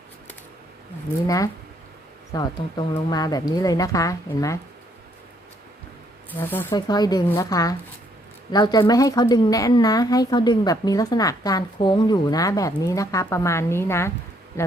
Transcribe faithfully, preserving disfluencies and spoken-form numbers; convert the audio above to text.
แบบนี้นะ สอดตรงๆลงมาแบบนี้เลยนะคะ เห็นไหม แล้วก็ค่อยๆดึงนะคะ เราจะไม่ให้เขาดึงแน่นนะ ให้เขาดึงแบบมีลักษณะการโค้งอยู่นะ แบบนี้นะคะ ประมาณนี้นะ